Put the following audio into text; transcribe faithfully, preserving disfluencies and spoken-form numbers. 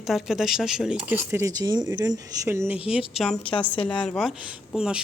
Arkadaşlar şöyle ilk göstereceğim ürün şöyle nehir cam kaseler var. Bunlar.